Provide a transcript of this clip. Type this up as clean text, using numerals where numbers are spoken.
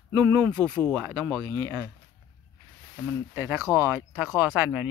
นุ่มๆฟูๆอ่ะต้องบอกอย่างนี้ แต่ถ้าข้อสั้นแบบนี้